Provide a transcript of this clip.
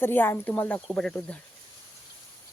तर या, आम्ही तुम्हाला दाखवू बटाटो झाड.